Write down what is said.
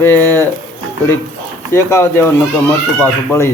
હવે થોડીક શેકાવા દેવાનું, નકર મરચું પાછું બળી.